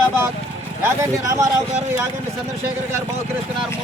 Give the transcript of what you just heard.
యాగంటి రామారావు గారు, యాగంటి చంద్రశేఖర్ గారు బహుకరిస్తున్నారు.